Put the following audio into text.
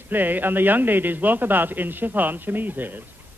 Play and the young ladies walk about in chiffon chemises.